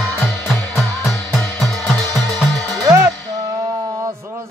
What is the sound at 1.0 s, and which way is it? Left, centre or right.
Music, centre.